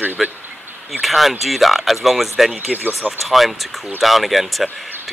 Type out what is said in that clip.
But you can do that as long as then you give yourself time to cool down again, to